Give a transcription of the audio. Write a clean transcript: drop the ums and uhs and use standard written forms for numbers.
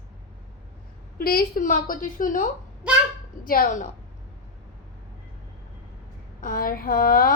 Please তুমি মা কথা শুনো, যাও না। আরহাম।